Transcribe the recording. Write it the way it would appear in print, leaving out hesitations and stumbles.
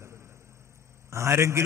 ആരെങ്കിലും.